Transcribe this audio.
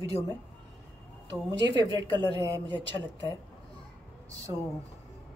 Video में। तो मुझे फेवरेट कलर है, मुझे अच्छा लगता है। सो।